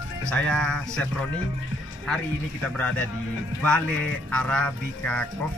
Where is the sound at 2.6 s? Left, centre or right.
Centre.